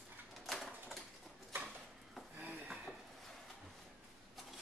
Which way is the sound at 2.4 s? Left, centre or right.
Right.